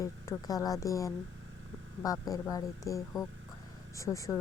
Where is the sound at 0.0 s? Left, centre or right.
Centre.